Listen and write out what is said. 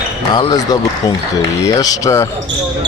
Ale zdobył punkty jeszcze.